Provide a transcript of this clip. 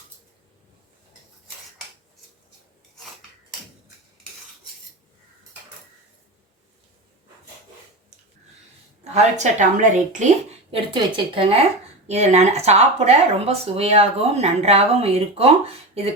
தாளிச்ச tumbler idli எடுத்து வச்சுருக்கேங்க. இது நான் சாப்பிட ரொம்ப சுவையாகவும் நன்றாகவும் இருக்கும். இது.